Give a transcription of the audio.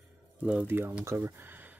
Love the album cover.